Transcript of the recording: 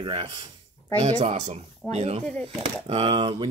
That's awesome. You know? Did it get that? When